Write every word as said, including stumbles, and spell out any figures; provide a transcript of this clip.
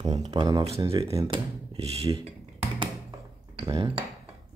Ponto para novecentos e oitenta G, né?